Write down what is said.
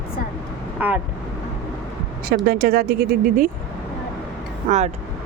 7. 8. शब्दांच्या जाती किती दीदी? 8.